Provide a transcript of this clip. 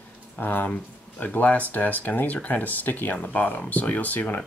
A glass desk, and these are kind of sticky on the bottom, so you'll see when I